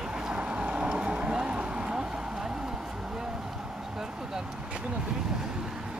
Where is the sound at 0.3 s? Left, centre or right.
Right.